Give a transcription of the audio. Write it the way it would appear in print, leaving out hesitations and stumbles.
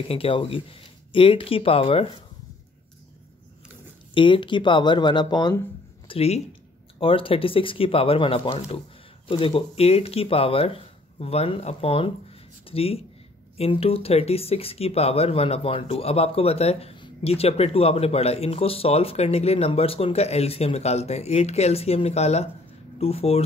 देखें क्या होगी, 8 की पावर 1/3 और 36 की पावर 1/2। तो देखो 8 की पावर 1/3 इंटू 36 की पावर 1/2। अब आपको पता है ये चैप्टर 2 आपने पढ़ा है, इनको सॉल्व करने के लिए नंबर्स को उनका एलसीएम निकालते हैं। 8 के एलसीएम निकाला 2 4।